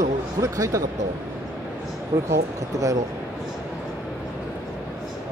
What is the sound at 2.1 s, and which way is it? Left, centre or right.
Speech, right.